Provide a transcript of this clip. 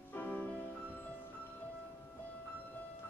(no speech)